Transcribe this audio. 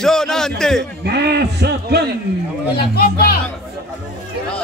Impresionante. Mazatlán. ¡En la copa!